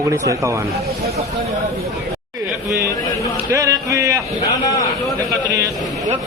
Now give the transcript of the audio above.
1951. 21, 13 21, 31.